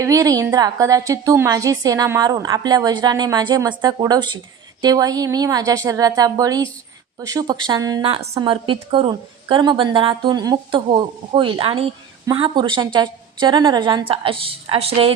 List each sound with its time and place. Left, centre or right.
0.0 s a woman's voice: centre